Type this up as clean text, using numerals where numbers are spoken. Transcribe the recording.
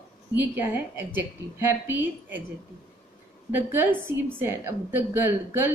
ये क्या है? Adjective. Happy is adjective. The girl seem sad. अब the girl, girl.